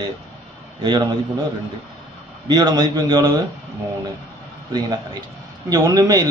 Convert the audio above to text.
ஏயோட மதிப்பு எவ்வளவு? 2. பியோட மதிப்பு இங்கே எவ்வளவு? 3. புரியுங்களா? ரைட். இங்கே ஒன்றுமே இல்லை.